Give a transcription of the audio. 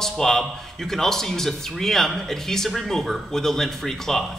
Swab, you can also use a 3M adhesive remover with a lint-free cloth.